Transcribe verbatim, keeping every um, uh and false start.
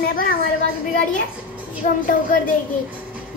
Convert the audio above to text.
पर हमारे पास भी गाड़ी है, इसको हम ठोकर देंगे।